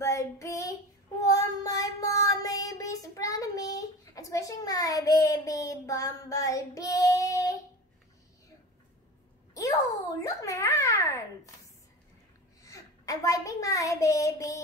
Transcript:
Bumblebee. Oh, my mommy be so proud of me. I'm squishing my baby bumblebee. Ew, look at my hands. I'm wiping my baby.